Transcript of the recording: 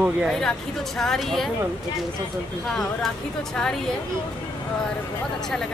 हो गया है। राखी तो छा रही है, हाँ, और राखी तो छा रही है और बहुत अच्छा लगा।